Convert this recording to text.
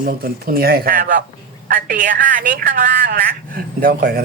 ลงทุนพรุ่งนี้ให้ครับ บอก4 กับ 5นี่ข้างล่างนะ เดี๋ยวข่อย